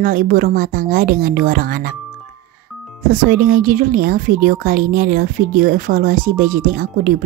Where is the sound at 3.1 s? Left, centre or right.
Right.